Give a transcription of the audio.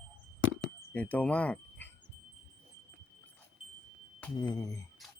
ใหญ่โตมาก นี่